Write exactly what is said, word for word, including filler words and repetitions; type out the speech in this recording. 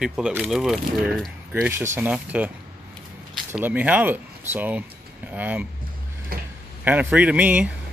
People that we live with were gracious enough to to let me have it. So, um, kind of free to me.